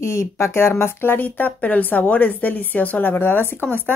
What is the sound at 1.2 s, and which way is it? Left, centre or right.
A woman's voice, left.